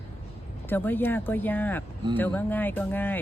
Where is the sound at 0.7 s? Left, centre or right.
Centre.